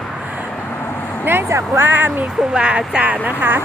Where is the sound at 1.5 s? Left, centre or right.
Right.